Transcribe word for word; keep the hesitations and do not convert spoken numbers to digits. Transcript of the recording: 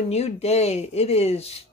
New day. It is